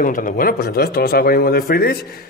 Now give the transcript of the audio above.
Preguntando, bueno, pues entonces todos los algoritmos de Friedrich.